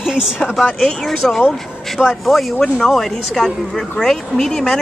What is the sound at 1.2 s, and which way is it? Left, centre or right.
A man's voice, centre.